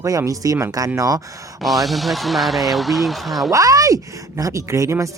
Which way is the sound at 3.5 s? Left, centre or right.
Right.